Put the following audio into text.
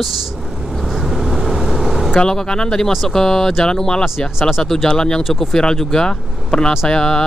Kalau ke kanan tadi masuk ke Jalan Umalas ya, salah satu jalan yang cukup viral juga, pernah saya